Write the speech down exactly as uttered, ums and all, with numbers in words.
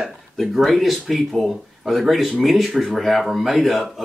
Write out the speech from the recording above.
The greatest people or the greatest ministries we have are made up of